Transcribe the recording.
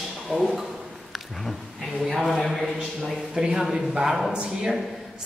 Oak. And we have an average like 300 barrels here.